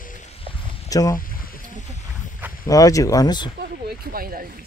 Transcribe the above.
정아. 나 아직 안 했어. 가루가 왜 이렇게 많이 날리지?